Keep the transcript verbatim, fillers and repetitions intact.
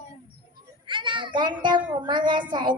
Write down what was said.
Magandang umaga sa.